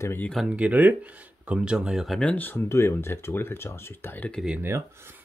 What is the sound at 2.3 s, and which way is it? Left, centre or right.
Speech, left.